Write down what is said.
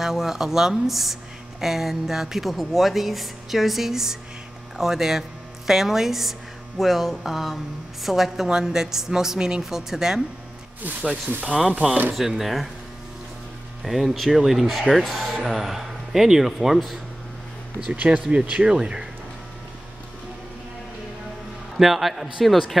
Our alums and people who wore these jerseys or their families will select the one that's most meaningful to them. Looks like some pom-poms in there, and cheerleading skirts and uniforms. It's your chance to be a cheerleader. Now, I'm seeing those